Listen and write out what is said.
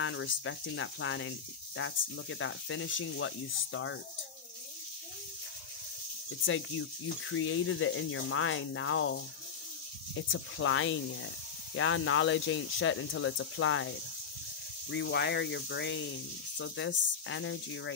Respecting that plan, and that's, look at that, finishing what you start. It's like you created it in your mind. Now it's applying it. Yeah, knowledge ain't shit until it's applied. Rewire your brain. So this energy right